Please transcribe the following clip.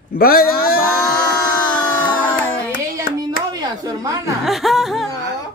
Vaya. Ella es mi novia, su hermana.